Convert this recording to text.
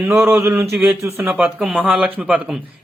ఎన్నో రోజుల నుంచి వేచి చూస్తున్న పథకం మహాలక్ష్మి పథకం.